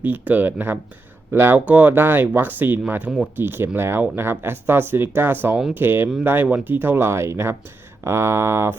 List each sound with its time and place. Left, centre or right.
0.0 s speech: right